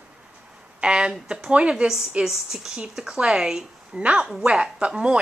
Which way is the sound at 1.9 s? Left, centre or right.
Centre.